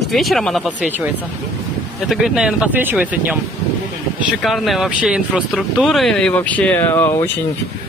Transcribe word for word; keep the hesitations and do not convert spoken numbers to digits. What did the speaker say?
Вечером она подсвечивается. Это, говорит, наверное, подсвечивается днем. Шикарная вообще инфраструктура и вообще очень.